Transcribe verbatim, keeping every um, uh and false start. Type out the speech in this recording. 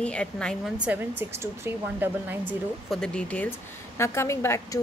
At nine one seven, six two three, one nine nine zero for the details. Now coming back to